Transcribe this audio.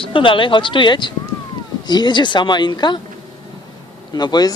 No dalej, chodź tu, jedź. Jedzie sama Inka? No bo jest